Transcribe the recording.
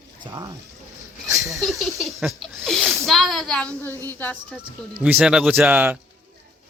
চা। যা যা যা, আমি ঘরে গিয়ে কাজ টাজ করি। বিছানাটা গোছা।